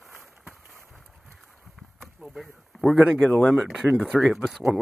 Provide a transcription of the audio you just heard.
A little bigger. We're going to get a limit between the three of us one.